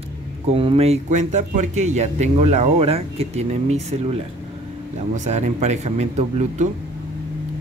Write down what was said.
Como me di cuenta? Porque ya tengo la hora que tiene mi celular. Le vamos a dar emparejamiento Bluetooth.